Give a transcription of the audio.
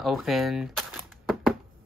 Open.